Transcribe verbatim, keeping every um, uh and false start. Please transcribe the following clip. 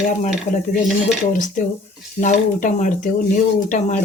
ತಯಾರು ಮಾಡ್ಕೊಳತ್ತಿದ್ದೇವೆ. ನಿಮಗೂ ತೋರಿಸ್ತೇವೆ. ನಾವು ಊಟ ಮಾಡ್ತೇವೆ, ನೀವು ಊಟ ಮಾಡಿ.